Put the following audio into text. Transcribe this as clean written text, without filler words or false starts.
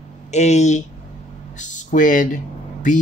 A squared B.